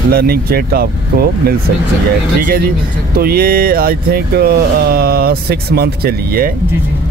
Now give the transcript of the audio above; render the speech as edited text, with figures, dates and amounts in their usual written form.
Learning chit आपको मिल सकती है। ठीक है जी। तो ये I think 6 month के लिए है। जी।